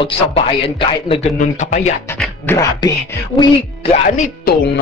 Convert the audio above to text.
Sa bayan kahit na ganun kapayat. Grabe, wika nitong.